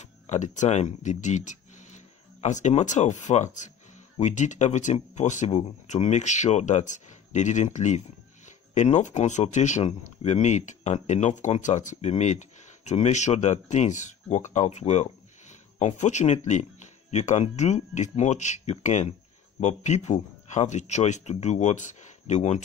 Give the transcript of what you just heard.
at the time they did. As a matter of fact, we did everything possible to make sure that they didn't leave. Enough consultations were made and enough contacts were made to make sure that things work out well. Unfortunately, you can do the much you can, but people have the choice to do what they want.